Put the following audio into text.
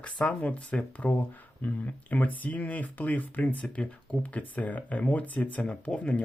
Само це про емоційний вплив. В принципі, кубки — це емоції, це наповнення.